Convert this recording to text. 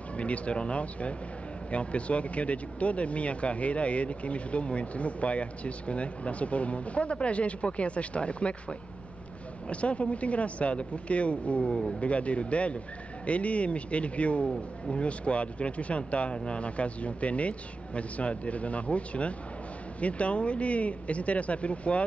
Ministro da Aeronáutica, né? É uma pessoa a quem eu dedico toda a minha carreira a ele, que me ajudou muito. E meu pai artístico, né, que dançou para o mundo. Conta pra gente um pouquinho essa história, como é que foi? A história foi muito engraçada, porque o Brigadeiro Délio, ele viu os meus quadros durante o jantar na casa de um tenente, mas a senhora dele, Dona Ruth, né? Então ele se interessaram pelo quadro.